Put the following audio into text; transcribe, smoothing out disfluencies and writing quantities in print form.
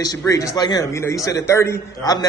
Shabree, just like him. You know, you said at 30, I've